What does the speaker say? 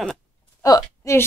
Oh, there's.